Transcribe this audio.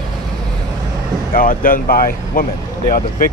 Are done by women. They are the victims.